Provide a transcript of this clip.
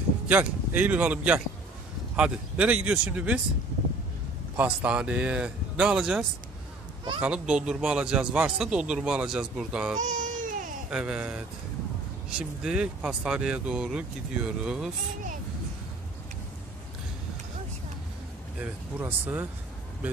Gel Eylül Hanım gel. Hadi. Nereye gidiyoruz şimdi biz? Pastaneye. Ne alacağız? Bakalım dondurma alacağız. Varsa dondurma alacağız buradan. Evet. Şimdi pastaneye doğru gidiyoruz. Evet, burası.